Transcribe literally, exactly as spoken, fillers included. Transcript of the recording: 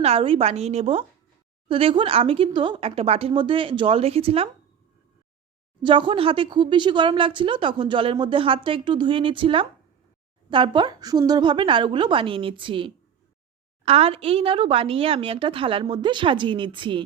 নাড়ুই বানিয়ে নেব। তো দেখুন, আমি কিন্তু একটা বাটির মধ্যে জল রেখেছিলাম। যখন হাতে খুব বেশি গরম লাগছিল তখন জলের মধ্যে হাতটা একটু ধুয়ে নিচ্ছিলাম। তারপর সুন্দরভাবে নাড়ুগুলো বানিয়ে নিচ্ছি। আর এই নাড়ু বানিয়ে আমি একটা থালার মধ্যে সাজিয়ে নিচ্ছি।